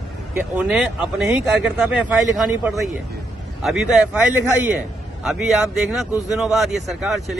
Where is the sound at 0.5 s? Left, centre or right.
Centre.